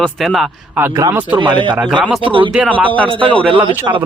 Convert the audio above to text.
ವ್ಯವಸ್ಥೆಯನ್ನ ಆ ಗ್ರಾಮಸ್ಥರು ಮಾಡಿದ್ದಾರೆ. ಆ ಗ್ರಾಮಸ್ಥರು ವೃದ್ಧೆಯನ್ನ ಮಾತನಾಡಿಸಿದಾಗ ಅವರೆಲ್ಲ ವಿಚಾರವನ್ನು.